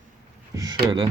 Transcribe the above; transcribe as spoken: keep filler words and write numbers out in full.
Şöyle.